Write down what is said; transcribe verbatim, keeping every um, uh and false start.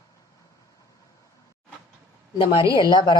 இந்த மாதிரி எல்லா பரா.